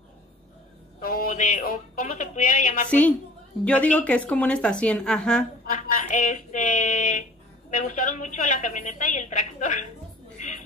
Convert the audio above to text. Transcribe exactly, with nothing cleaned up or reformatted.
O de, o cómo se pudiera llamar. Sí, yo digo que es como una estación, ajá. Ajá, este, me gustaron mucho la camioneta y el tractor.